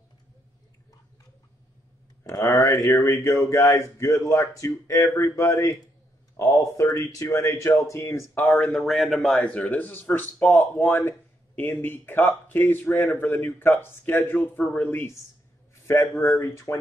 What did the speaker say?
All right, here we go, guys. Good luck to everybody. All 32 NHL teams are in the randomizer. This is for spot one in the Cup Case Random for the new Cup scheduled for release February